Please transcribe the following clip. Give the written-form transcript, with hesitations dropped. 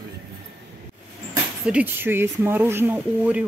Смотрите, еще есть мороженое Орео.